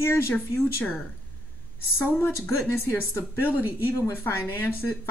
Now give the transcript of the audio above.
Here's your future. So much goodness here, stability, even with finances.